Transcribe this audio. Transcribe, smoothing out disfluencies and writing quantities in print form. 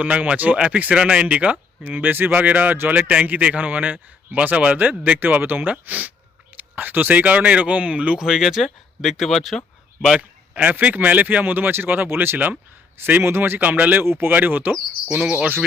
খতরনাক মাছি। অ্যাফিক সেরানা ইন্ডিকা, বেশিরভাগ এরা জলের ট্যাঙ্কিতে এখানে ওখানে বাসা বাঁধতে দেখতে পাবে তোমরা। তো সেই কারণে এরকম লুক হয়ে গেছে, দেখতে পাচ্ছ। বা অ্যাফিক ম্যালেফিয়া মধুমাছির কথা বলেছিলাম, সেই মধুমাছি কামড়ালে উপকারী হতো, কোনো অসুবিধা।